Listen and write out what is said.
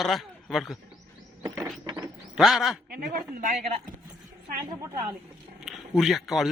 రా పట్టుకో, రా రా. ఎండ కొడుతుంది బాగా ఇక్కడ, సాయంత్రం పూట రావాలి. ఊరి అక్క వాడు.